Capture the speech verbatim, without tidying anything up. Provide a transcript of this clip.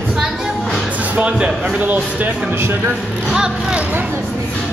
Fun Dip? This is Fun Dip. Remember the little stick and the sugar? Oh, I love this.